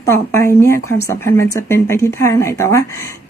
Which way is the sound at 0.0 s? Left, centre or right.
Centre.